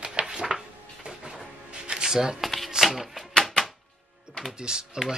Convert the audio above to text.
So put this over.